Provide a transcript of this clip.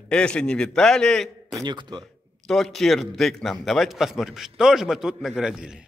Если не Виталий, то никто. То кирдык нам. Давайте посмотрим, что же мы тут наградили.